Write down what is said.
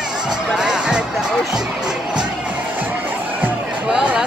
But I had the ocean view. Well,